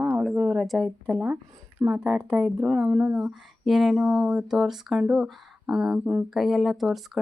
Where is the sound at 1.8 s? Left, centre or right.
Right.